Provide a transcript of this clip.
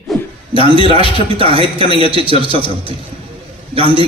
गांधी राष्ट्रपिता आहेत का नाही याची चर्चा चालते. गांधी.